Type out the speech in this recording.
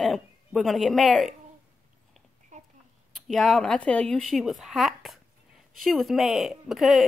And we're going to get married. Y'all, when I tell you she was hot, she was mad because